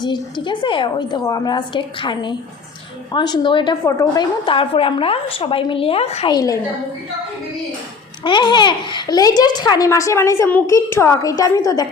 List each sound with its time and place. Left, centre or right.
0.0 s a child's voice: centre
8.2 s a child's voice: centre